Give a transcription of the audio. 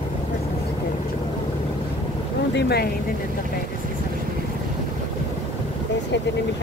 Das ist Geld. Und immer Hände nicht dabei, das ist am schlimmsten. Das hätte ich nämlich.